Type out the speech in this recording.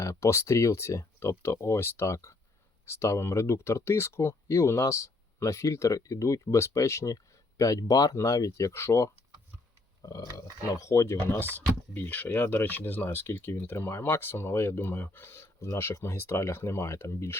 По стрілці, тобто ось так ставимо редуктор тиску, і у нас на фільтр ідуть безпечні 5 бар, навіть якщо на вході у нас більше. Я, до речі, не знаю, скільки він тримає максимум, але я думаю, в наших магістралях немає там більше.